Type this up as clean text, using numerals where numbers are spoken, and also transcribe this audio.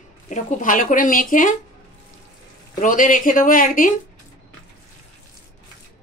এটা খুব ভালো করে মেখে রোদে রেখে দেবো একদিন।